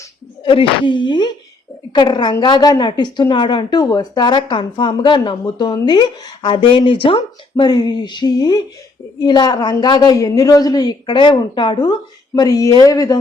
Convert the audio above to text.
రిషి ఇక్కడ రంగాగా నటిస్తున్నాడు అంటూ వస్తారా కన్ఫామ్గా నమ్ముతోంది. అదే నిజం. మరి రిషి ఇలా రంగాగా ఎన్ని రోజులు ఇక్కడే ఉంటాడు? మరి ఏ విధంగా?